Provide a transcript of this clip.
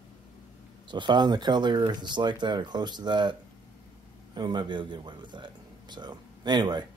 So find the color that's like that or close to that, and we might be able to get away with that. So anyway.